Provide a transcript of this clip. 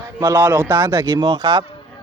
มารอหลวงตาตั้งแต่กี่โมงครับ